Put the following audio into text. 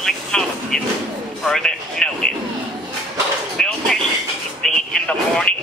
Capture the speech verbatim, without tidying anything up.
Oncologist further notice. Will patients be seen in the morning?